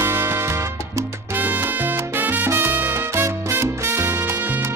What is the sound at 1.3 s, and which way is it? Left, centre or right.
Salsa music, right.